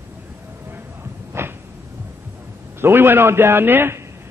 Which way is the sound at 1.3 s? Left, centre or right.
Right.